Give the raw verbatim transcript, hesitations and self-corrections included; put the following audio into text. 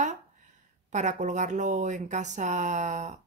para colgarlo en casa.